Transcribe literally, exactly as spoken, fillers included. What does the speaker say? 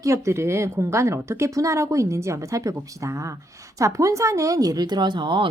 기업들은 공간을 어떻게 분할하고 있는지 한번 살펴봅시다. 자, 본사는 예를 들어서.